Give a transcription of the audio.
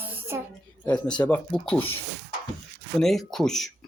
Evet, mesela bak bu kuş. Bu ne? Kuş.